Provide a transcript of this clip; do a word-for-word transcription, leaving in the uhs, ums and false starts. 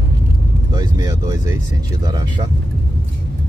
duzentos e sessenta e dois aí, sentido Araxá.